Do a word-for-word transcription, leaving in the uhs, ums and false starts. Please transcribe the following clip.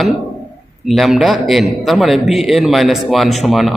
Lambda N. তার মানে B N minus one সমান।